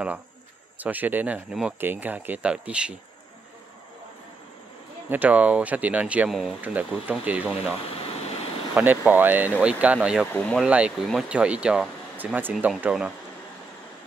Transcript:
Los txog siab deb na, nws muaj kev nkag kev tawm tib si. Nyob rau sab tim no ntsia mus rau ntawm kuv lub roob ces zoo li no. Qhov nej pom nws ua ib kab no yog kuv muab laij kuv muab cog ib co txiv hmab txiv ntoo rau no.